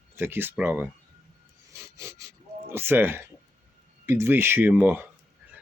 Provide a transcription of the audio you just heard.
Такі справи. Все, підвищуємо.